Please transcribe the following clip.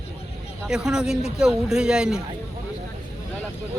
এখনও কিন্তু কেউ উঠে যায়নি।